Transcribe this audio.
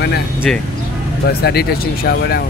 है। जी। बस sanitation shower है।